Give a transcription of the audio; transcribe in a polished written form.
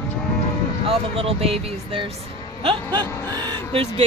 All the little babies, there's